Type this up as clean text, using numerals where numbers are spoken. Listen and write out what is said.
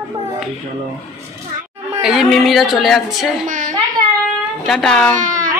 এই যে মিমিরা চলে যাচ্ছে, টাটা।